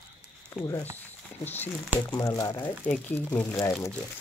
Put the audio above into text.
पूरा seal pack माल आ रहा है, एक ही मिल रहा है मुझे।